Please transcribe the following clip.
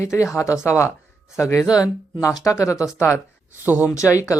काहीतरी हात असावा. सगळेजण नाश्ता करत असतात. सोहमची आई.